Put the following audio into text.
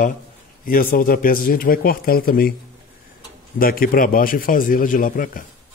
E essa outra peça a gente vai cortá-la também daqui para baixo e fazê-la de lá para cá.